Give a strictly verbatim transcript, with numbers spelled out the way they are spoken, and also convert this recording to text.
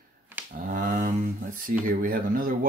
Um, let's see here. We have another white.